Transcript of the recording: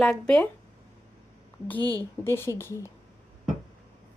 লাগবে ঘি, দেশি ঘি।